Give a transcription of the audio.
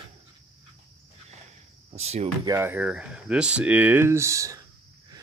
Let's see what we got here. This is